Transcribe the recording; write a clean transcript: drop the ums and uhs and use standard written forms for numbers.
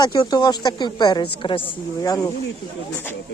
От у вас такий перець красивий. А ну.